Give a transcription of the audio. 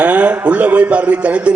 உள்ள போய் பாரு, தனித்தனி.